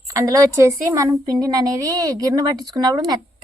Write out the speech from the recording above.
అందులో వచ్చేసి మనం పిండిని అనేది గిన్నె పట్టించుకున్నప్పుడు.